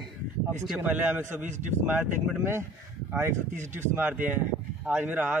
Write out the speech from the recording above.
इसके पहले हम 120 डिप्स मारे थे एक मिनट में, आज 130 डिप्स मार दिए हैं। आज मेरा हाथ।